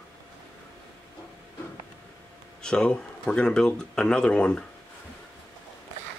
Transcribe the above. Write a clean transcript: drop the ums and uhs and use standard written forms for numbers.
So we're going to build another one.